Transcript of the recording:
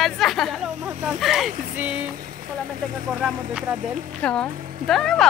Ya lo vamos a alcanzar. Sí. Solamente que corramos detrás de él. Cabal.